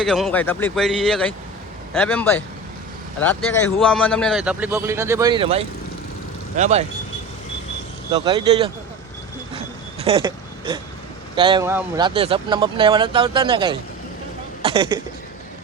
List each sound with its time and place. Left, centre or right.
0.0 s a man's voice: centre; by 6.8 s right
8.1 s speech: centre
10.0 s speech: centre
14.6 s a sound: centre